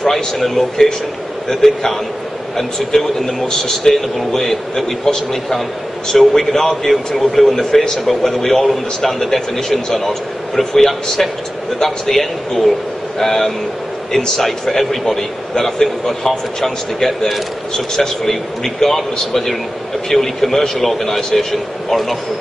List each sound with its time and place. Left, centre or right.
0.0 s a man's voice: centre